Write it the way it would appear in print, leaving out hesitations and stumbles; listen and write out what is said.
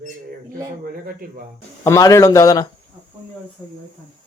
ಮನೆ ಕಟ್ಟಿಲ್ವಾ? ಅಮ್ಮ, ಹಾಡು ಹೇಳು ಒಂದು ಯಾವ್ದಾನ. ಅಪ್ಪನ ಹೇಳ್ಸೋ ಹೇಳ್ತಾನೆ.